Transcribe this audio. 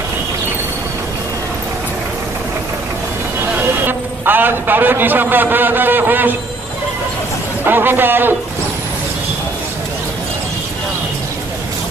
আজ 12 ডিসেম্বর 2021 বহুদল।